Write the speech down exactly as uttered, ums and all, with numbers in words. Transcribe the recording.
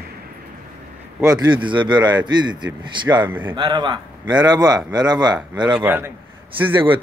Вот люди забирают, видите, мешками. Merhaba. Merhaba, merhaba, merhaba. Geldin. Siz de.